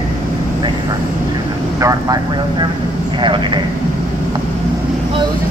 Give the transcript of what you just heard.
Thank you for choosing DART Light Rail Service. And have a good day. Oh, it was.